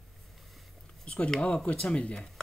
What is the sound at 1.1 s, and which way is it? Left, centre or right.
Speech, centre.